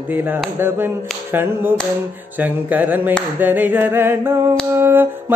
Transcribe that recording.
செந்திலாண்டவன் ஷண்முகன் சங்கரன் மைந்தனை சரணம்.